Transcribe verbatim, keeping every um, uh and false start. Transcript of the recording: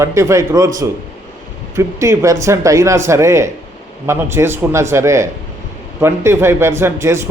Twenty five crores fifty percent అయినా సరే మనం చేసుకున్నా సరే twenty five percent చేసుకు.